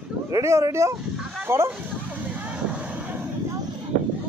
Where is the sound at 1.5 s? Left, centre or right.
Right.